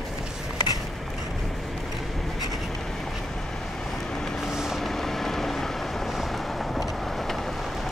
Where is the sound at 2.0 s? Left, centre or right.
Centre.